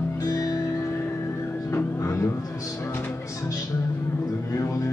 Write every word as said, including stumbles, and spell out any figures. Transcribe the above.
Un autre soir s'achève de murmurer.